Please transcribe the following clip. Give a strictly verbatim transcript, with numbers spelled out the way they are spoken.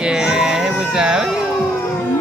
예, 해보자.